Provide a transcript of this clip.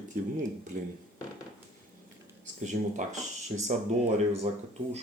Ну, блін. Скажімо так, 60 доларів за катушку.